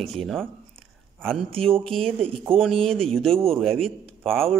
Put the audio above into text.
කියනවා අන්තියෝකියේද ඉකෝනියේද යුදෙව්වරු ඇවිත් පාවුල්.